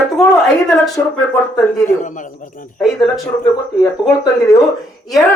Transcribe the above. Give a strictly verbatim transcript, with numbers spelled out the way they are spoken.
ಎತ್ತುಗಳು ಐದು ಲಕ್ಷ ರೂಪಾಯಿ ಕೊಟ್ಟು ತಂದಿದೆವು. ಐದು ಲಕ್ಷ ರೂಪಾಯಿ ಕೊಟ್ಟು ಎತ್ತುಗಳು ತಂದಿದೆವು. ಎರಡು.